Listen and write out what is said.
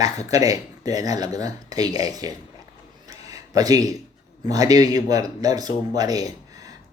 લાખ કરે તો એના લગ્ન થઈ જાય છે. પછી મહાદેવજી પર દર સોમવારે.